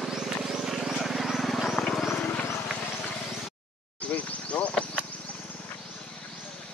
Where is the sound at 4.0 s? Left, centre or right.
Left.